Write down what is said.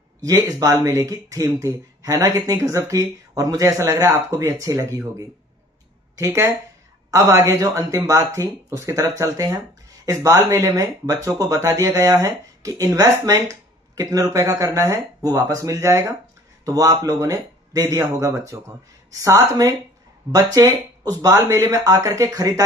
ये इस बाल मेले की थीम थी, है ना कितनी गजब की, और मुझे ऐसा लग रहा है आपको भी अच्छी लगी होगी। ठीक है, अब आगे जो अंतिम बात थी उसकी तरफ चलते हैं। इस बाल मेले में बच्चों को बता दिया गया है कि इन्वेस्टमेंट कितने रुपए का करना है वो वापस मिल जाएगा, तो वो आप लोगों ने दे दिया होगा बच्चों को। साथ में बच्चे उस बाल मेले में आकर के खरीदारी।